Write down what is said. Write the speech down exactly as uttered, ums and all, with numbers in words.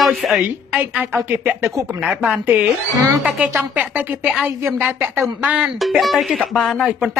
ឲ្យស្អីឯងអាចឲ្យគេពាក់ទៅខួបកំណើតបានទេ? តែគេចង់ពាក់ទៅគេពាក់ឲ្យវាមិនដែលពាក់ទៅមិនបាន។ ពាក់ទៅចេះតែបានហើយប៉ុន្តែ។